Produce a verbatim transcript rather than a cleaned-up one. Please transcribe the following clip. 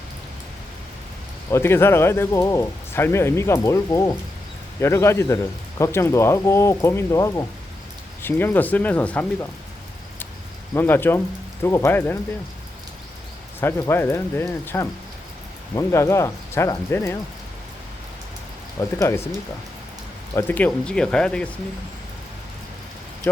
어떻게 살아가야 되고 삶의 의미가 뭘고 여러 가지들을 걱정도 하고 고민도 하고 신경도 쓰면서 삽니다. 뭔가 좀 두고 봐야 되는데요. 살펴봐야 되는데 참 뭔가가 잘 안 되네요. 어떻게 하겠습니까? 어떻게 움직여 가야 되겠습니까?